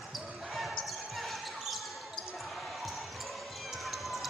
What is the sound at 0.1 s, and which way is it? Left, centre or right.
Basketball bounce, centre.